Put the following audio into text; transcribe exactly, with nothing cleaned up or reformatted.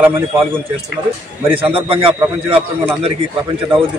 మంది పాల్గొని చేస్తున్నారు. మరి ఈ సందర్భంగా ప్రపంచవ్యాప్తంగా ఉన్న అందరికీ ప్రపంచ నవ్వుల.